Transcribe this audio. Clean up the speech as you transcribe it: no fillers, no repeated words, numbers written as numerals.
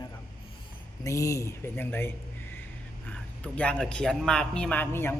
นะครับ นี่เป็นยังไง ทุกอย่างก็เขียน mark มี mark มีหยัง